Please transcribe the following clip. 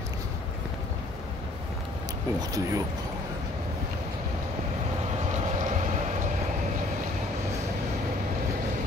Ух ты, ёп.